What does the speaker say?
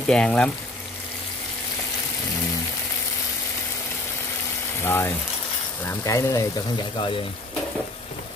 Chang lắm. Rồi làm cái nữa đi cho khán giả coi đi.